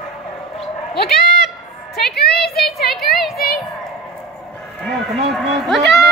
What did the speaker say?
Look up! Take her easy, take her easy. Come on, come on, come on, come on. Look up!